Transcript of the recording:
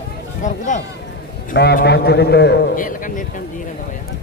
ᱱᱚᱣᱟ ᱢᱚᱧᱪ ᱱᱤᱛᱚᱜ।